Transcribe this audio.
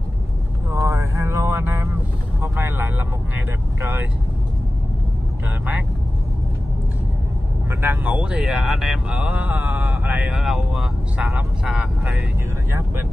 Rồi, hello anh em, hôm nay lại là một ngày đẹp trời, trời mát. Mình đang ngủ thì anh em ở đây, ở đâu xa lắm, xa ở đây như nó giáp bên.